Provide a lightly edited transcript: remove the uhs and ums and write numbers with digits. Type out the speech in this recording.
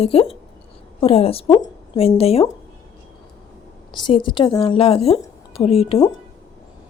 அதுக்கு ஒரு அரை ஸ்பூன் வெந்தயம் சேர்த்துட்டு அது நல்லா அது பொரியட்டும்.